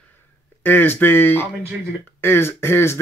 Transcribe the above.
Here's the